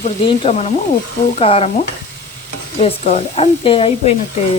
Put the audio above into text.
ఇప్పుడు దీంట్లో మనము ఉప్పు కారము వేసుకోవాలి. అంతే, అయిపోయినట్టే.